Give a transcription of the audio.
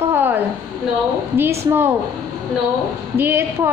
Alcohol? No. Do you smoke? No. Do you eat pork?